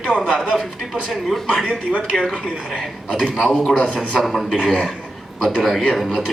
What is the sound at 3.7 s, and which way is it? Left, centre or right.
Speech, left.